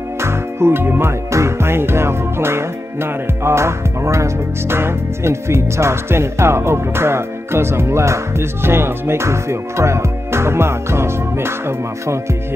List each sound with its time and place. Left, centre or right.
0.2 s music: right